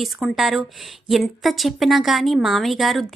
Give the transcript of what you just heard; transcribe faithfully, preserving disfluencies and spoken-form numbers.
తీసుకుంటారు? ఎంత చెప్పినా కానీ మామయ్య గారు.